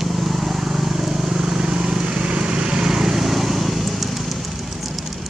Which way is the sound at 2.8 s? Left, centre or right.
Centre.